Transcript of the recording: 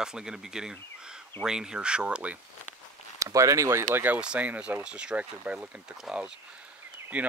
Definitely going to be getting rain here shortly. But anyway, like I was saying, as I was distracted by looking at the clouds,